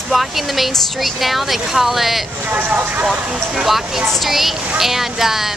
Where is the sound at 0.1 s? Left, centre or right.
Centre.